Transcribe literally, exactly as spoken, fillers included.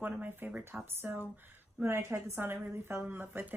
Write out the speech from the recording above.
One of my favorite tops, so when I tried this on, I really fell in love with it.